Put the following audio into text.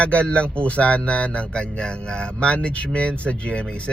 Tagal lang po sana ng kanyang management sa GMA.